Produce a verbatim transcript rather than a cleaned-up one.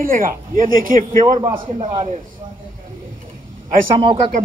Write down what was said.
मिलेगा। ये देखिए प्योर बास्केट लगा रहे हैं, ऐसा मौका कभी।